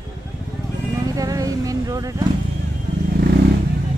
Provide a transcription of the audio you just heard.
নৈনিতালের এই main road এটা।